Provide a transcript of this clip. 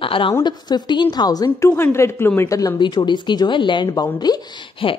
Around 15,200 kilometre लंबी चौड़ी इसकी जो है लैंड बाउंड्री है।